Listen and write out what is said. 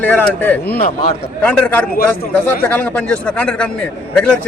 లేరా అంటే కాంట్రాక్ట్ కార్మికులు దశాబ్ద కాలంగా పనిచేస్తున్న కాంట్రాక్ట్ కార్మికుని రెగ్యులర్.